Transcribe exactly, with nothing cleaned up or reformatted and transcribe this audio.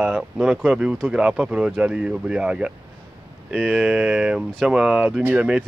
Non ho ancora bevuto grappa, però già lì ubriaca. E siamo a duemila metri.